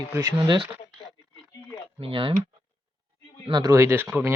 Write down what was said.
Включено диск. Міняємо. На другий диск поміняємо.